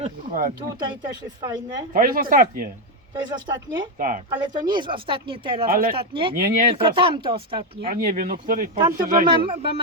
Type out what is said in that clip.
Dokładnie. Tutaj też jest fajne. To jest ostatnie. To jest ostatnie? Tak. Ale to nie jest ostatnie teraz, Ale ostatnie, tylko nie, to, tamto ostatnie. A nie wiem, no któryś po Tamto, bo mam.